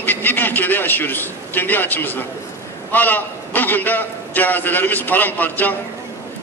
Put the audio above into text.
Bittiği bir ülkede yaşıyoruz kendi açımızdan. Hala bugün de cenazelerimiz paramparça.